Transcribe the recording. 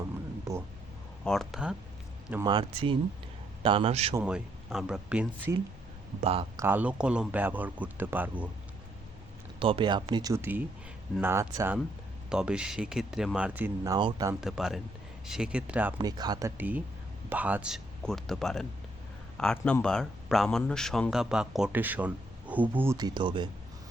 অর্থাৎ মার্জিন টানার সময় আমরা পেন্সিল বা কালো কলম ব্যবহার করতে পারবো। তবে আপনি যদি না চান তবে সেক্ষেত্রে মার্জিন নাও টানতে পারেন, সেক্ষেত্রে আপনি খাতাটি ভাঁজ করতে পারেন। 8 নম্বর, প্রামাণ্য সংজ্ঞা বা কোটেশন হুবহু দিতে হবে।